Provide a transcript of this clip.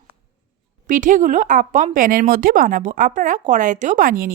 পিঠেগুলো আপ্পাম প্যানের মধ্যে বানাবো, আপনারা কড়াইতেও বানিয়ে নিতে।